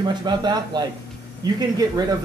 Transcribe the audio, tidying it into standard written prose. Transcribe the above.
Much about that. Like, you can get rid of